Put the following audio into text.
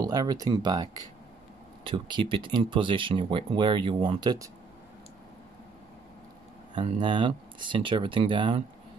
Pull everything back to keep it in position where you want it. And now cinch everything down.